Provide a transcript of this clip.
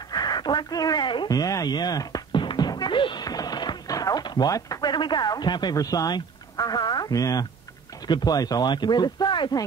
Lucky me. Yeah, yeah. Where do we go? What? Where do we go? Cafe Versailles. Uh-huh. Yeah. It's a good place. I like it. Where the stars hang.